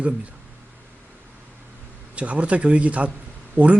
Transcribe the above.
이겁니다. 즉 하브루타 교육이 다 옳은.